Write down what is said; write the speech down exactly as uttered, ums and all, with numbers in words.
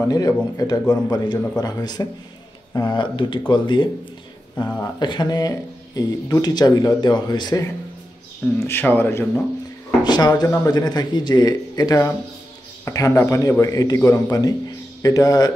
পানির এবং এটা গরম পানির জন্য করা হয়েছে দুটি কল দিয়ে। এখানে এই দুটি চাবি দেওয়া হয়েছে শাওয়ারের জন্য। শাওয়ারের জন্য আমরা জেনে থাকি যে এটা ঠান্ডা পানি এবং এটি গরম পানি। এটা।